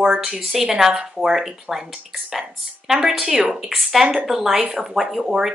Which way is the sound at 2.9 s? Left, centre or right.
Centre.